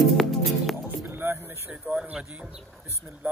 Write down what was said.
اعوذ باللہ من الشیطان الرجیم، بسم اللہ۔